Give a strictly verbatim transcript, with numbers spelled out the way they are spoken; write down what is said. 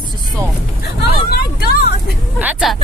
So. Oh my God! Acha.